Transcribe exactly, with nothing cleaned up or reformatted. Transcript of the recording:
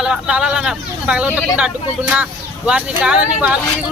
తాళాలను పగలగొట్టకుండా అడ్డుకుంటున్నా వారిని కాదని వారి మీద.